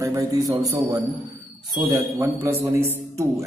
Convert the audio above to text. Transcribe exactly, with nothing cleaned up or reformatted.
Pi by two is also one, so that one plus one is two.